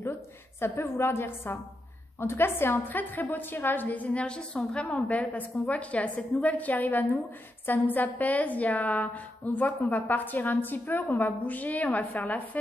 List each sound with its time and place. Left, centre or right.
0.6 s a woman's voice: left